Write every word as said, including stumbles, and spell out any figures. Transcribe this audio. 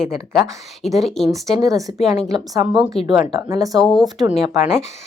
ചെയ്തെടുക്കുക. ഇതൊരു instant recipe ആണെങ്കിലും സംഭവം കിടുവാണ് കേട്ടോ. നല്ല സോഫ്റ്റ് ഉണ്ണിയപ്പമാണ്.